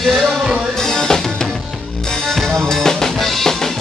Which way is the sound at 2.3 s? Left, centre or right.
Centre.